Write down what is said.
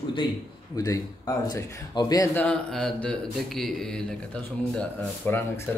ودی. ودی. او بیا دا د کې لکه تاسو موږ د قرآن اکثر.